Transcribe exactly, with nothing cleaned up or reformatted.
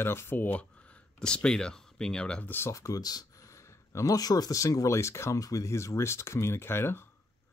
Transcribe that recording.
For the speeder, being able to have the soft goods. I'm not sure if the single release comes with his wrist communicator.